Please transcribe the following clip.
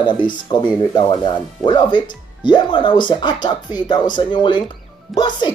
Cannabis come in with that one and we love it. Yeah man, I will say attack feet, I will say New Link. Bust it.